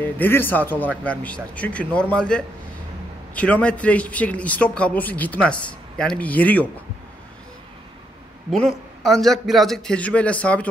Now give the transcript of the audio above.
Devir saati olarak vermişler. Çünkü normalde kilometre hiçbir şekilde istop kablosu gitmez. Yani bir yeri yok. Bunu ancak birazcık tecrübeyle sabit.